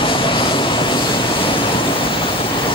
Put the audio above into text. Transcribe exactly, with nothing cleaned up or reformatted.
(no speech)